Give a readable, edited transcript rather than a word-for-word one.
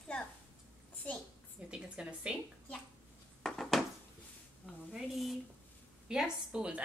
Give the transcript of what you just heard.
Float. Sink. You think it's gonna sink? Yeah. Alrighty. We have spoons.